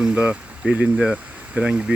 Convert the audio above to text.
Belinde herhangi bir